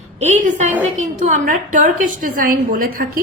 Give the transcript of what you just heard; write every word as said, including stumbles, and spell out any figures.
এই ডিজাইনটা কিন্তু আমরা টার্কিশ ডিজাইন বলে থাকি।